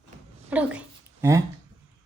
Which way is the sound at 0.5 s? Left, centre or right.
Centre.